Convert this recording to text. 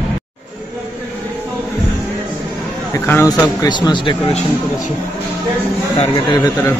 এখানেও সব Christmas decoration করেছে টার্গেটের ভেতরে।